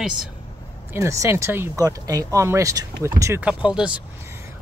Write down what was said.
In the center you've got a armrest with two cup holders.